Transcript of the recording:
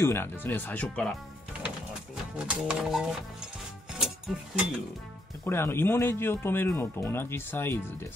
ューなんですね、最初から。なるほど。コックスクリュー。これ、芋ネジを止めるのと同じサイズです。